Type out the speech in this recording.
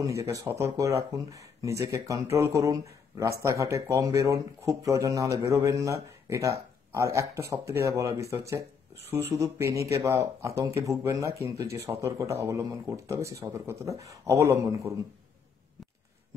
নিজেকে সতর্ক রাখুন, নিজেকে কন্ট্রোল করুন, রাস্তাঘাটে কম বেরোন, খুব প্রয়োজন না হলে বেরোবেন না। এটা আর একটা সব থেকে যা বলার বিষয় হচ্ছে, শুধু শুধু পেনিকে বা আতঙ্কে ভুগবেন না, কিন্তু যে সতর্কতা অবলম্বন করতে হবে সেই সতর্কতাটা অবলম্বন করুন।